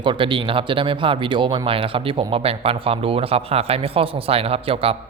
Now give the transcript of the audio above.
กดกระดิ่งนะครับ จะได้ไม่พลาดวิดีโอใหม่ๆนะครับที่ผมมาแบ่งปันความรู้นะครับ หากใครมีข้อสงสัยนะครับ เกี่ยวกับ